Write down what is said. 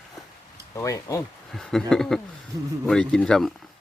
เอาไว้เอ้า บ่ได้กินซ้ำ